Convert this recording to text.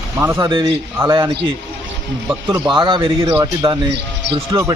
మానసాదేవి ఆలయానికి భక్తులు బాగా పెరిగిరు కాబట్టి దాన్ని దృష్టిలో.